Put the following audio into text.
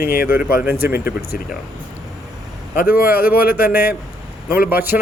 ചെയ്ത് ഒരു 15 മിനിറ്റ് പിടിച്ചിരിക്കണം. അതുപോലെ തന്നെ നമ്മൾ ഭക്ഷണം.